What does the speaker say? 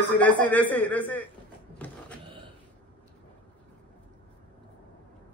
That's it, that's it, that's it, that's it.